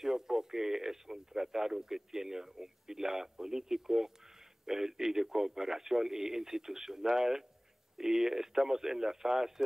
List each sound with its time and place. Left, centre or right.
0.0 s speech: centre